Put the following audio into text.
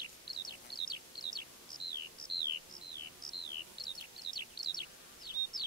(no speech)